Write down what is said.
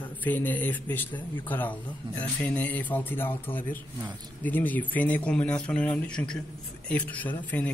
FN F5 ile yukarı aldı. Ya da FN F6 ile alt alabilir. Evet. Dediğimiz gibi FN kombinasyonu önemli çünkü F tuşları FN.